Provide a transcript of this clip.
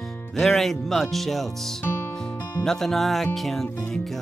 There ain't much else, nothing I can think of.